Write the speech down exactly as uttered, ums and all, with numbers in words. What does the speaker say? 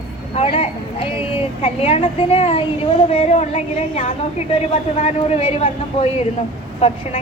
അവിടെ ഈ കല്യാണത്തിന് ഇരുപത് പേരും ഉള്ളെങ്കിലും ഞാൻ നോക്കിയിട്ടൊരു പത്ത് നാനൂറ് പേര് വന്നും പോയിരുന്നു. ഭക്ഷണം.